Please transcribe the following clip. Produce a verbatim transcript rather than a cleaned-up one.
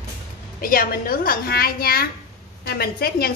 Bây giờ mình nướng lần hai nha. Đây mình xếp nhân.